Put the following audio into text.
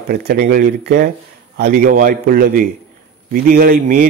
பிரச்சனைகள் இருக்க அதிக வாய்ப்புள்ளது. விதிகளை மீறி.